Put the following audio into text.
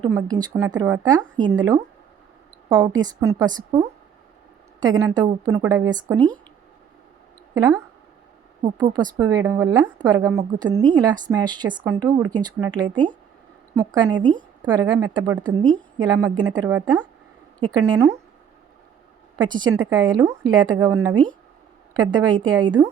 మగ్గించుకున్న తర్వాత ఇందులో పావు టీ స్పూన్ పసుపు, తగినంత ఉప్పును కూడా వేసుకొని ఇలా ఉప్పు పసుపు వేయడం వల్ల త్వరగా మగ్గుతుంది. ఇలా స్మాష్ చేసుకుంటూ ఉడికించుకున్నట్లయితే ముక్క అనేది త్వరగా మెత్తబడుతుంది. ఇలా మగ్గిన తర్వాత ఇక్కడ నేను పచ్చి చింతకాయలు లేతగా ఉన్నవి, పెద్దవి అయితే 5.